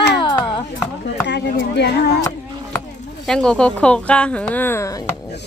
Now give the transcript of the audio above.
Chẳng có khô khô ca hả?